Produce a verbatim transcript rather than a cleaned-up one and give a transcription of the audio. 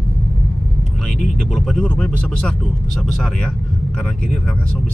Nah, ini developer juga rumahnya besar-besar tuh, besar-besar ya. Kanan kiri rekan-rekan semua.